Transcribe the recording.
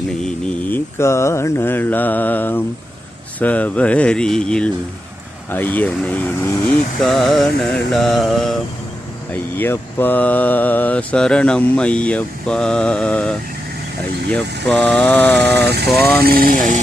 நீ காணலாம். சபரியில் ஐயனை நீ காணலாம். ஐயப்பா சரணம் ஐயப்பா, ஐயப்பா சுவாமி.